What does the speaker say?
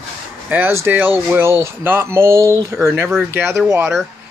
Azdel will not mold or never gather water.